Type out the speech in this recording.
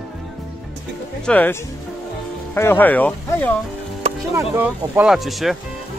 Cześć. Hejo, hejo. Hejo. Siemanko. Opalacie się?